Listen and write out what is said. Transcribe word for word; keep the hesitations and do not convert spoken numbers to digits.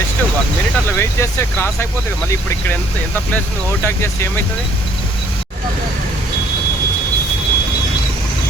Just one minute అట్లా wait చేస్తే cross అయిపోతుంది. మళ్ళీ ఇప్పుడు ఇక్కడ ఎంత ఎంత ప్లేస్ ఉంది, ఓవర్టేక్ చేస్తే ఏమవుతుంది?